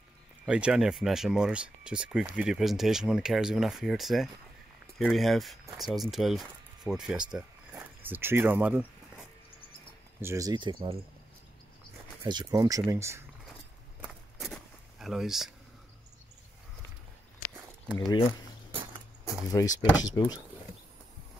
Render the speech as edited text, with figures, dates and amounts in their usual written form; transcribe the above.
Hi, John here from National Motors. Just a quick video presentation of one of the cars we have offer here today. Here we have 2012 Ford Fiesta. It's a 3-door model. It's your Zetec model. Has your chrome trimmings, alloys in the rear. With a very spacious boot.